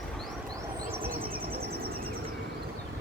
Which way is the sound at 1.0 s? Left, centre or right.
Right.